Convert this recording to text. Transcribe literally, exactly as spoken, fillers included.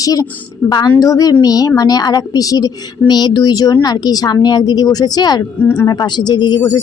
পিসির বান্ধবীর মেয়ে, মানে আর এক পিসির মেয়ে, দুইজন আর কি। সামনে এক দিদি বসেছে আর আমার পাশে যে দিদি বসেছে।